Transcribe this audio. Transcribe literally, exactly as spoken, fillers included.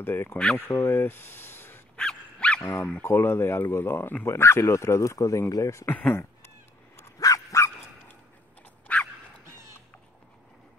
De conejo es um, cola de algodón. Bueno, si lo traduzco de inglés.